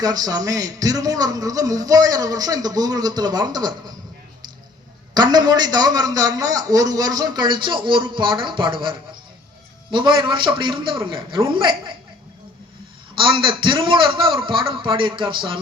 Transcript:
சாமி. திருமூலர்ங்கிறது 3000 வருஷம் இந்த பூவுலகத்துல வாழ்ந்தவர். கண்ணு மூடி தவம் இருந்தார்னா ஒரு வருஷம் கழிச்சு ஒரு பாடல் பாடுவார். 3000 வருஷம் அப்படி இருந்தவருங்க, உண்மை. அந்த திருமூலர் தான் ஒரு பாடல் பாடியிருக்கார் சாமி.